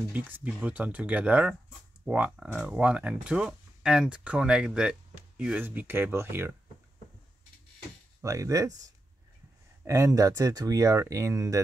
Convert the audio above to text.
Bixby button together, one and two, and connect the USB cable here, like this. And that's it, we are in the